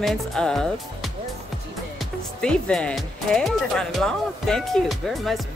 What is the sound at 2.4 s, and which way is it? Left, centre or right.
Speech, centre.